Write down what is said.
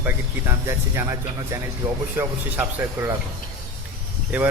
পাখির কী দাম যাচ্ছে জানার জন্য চ্যানেলটি অবশ্যই অবশ্যই সাবস্ক্রাইব করে রাখুন। এবার।